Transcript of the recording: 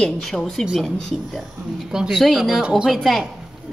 眼球是圆形的，所以呢，我会在。